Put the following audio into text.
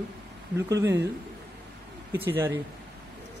बिल्कुल भी नहीं पीछे जा रही है।